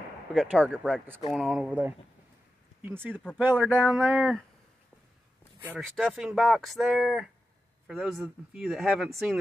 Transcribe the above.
We got target practice going on over there. You can see the propeller down there. Got our stuffing box there. For those of you that haven't seen the